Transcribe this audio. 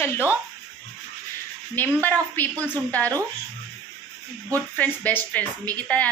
Number of peoples ఉంటారు, good friends, best friends. మిగతా.